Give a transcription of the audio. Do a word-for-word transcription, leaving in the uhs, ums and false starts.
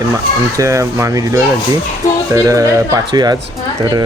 मा- आमच्या मामी डिलिव्हरी झाली तर अ, पाचवी आज तर.